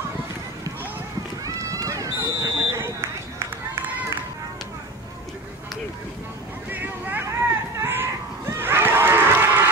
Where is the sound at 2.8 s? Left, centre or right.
Right.